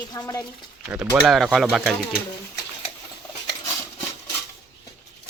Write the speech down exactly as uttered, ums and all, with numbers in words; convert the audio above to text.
ઠામડાની. હા, તો બોલાવે રાખો, હાલો બાકાજી કે.